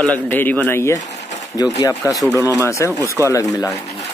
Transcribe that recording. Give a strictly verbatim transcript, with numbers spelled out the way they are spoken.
अलग ढेरी बनाई है जो कि आपका सूडोमोनास है, उसको अलग मिला।